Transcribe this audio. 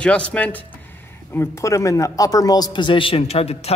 Adjustment, and we put them in the uppermost position, tried to